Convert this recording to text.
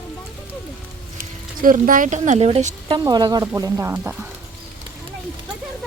ചെറുതായിട്ടൊന്നല്ല, ഇവിടെ ഇഷ്ടം പോലെ കുടപ്പുളി ഉണ്ടാവണതാ.